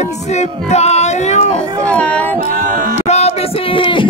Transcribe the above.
Sip tayo. Grabe si.